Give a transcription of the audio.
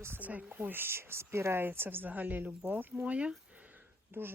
Цей кущ спіреї — це взагалі любов моя. Дуже.